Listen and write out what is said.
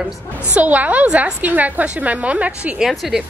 So while I was asking that question, my mom actually answered it.